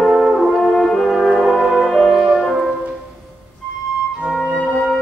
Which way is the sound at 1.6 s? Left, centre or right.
Centre.